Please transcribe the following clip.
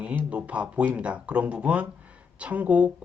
높아 보입니다. 그런 부분 참고.